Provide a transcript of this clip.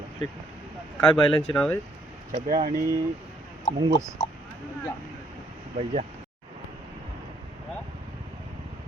ठीक. काय बैलांची नाव आहे? छब्या आणि मुंगूस बैजा.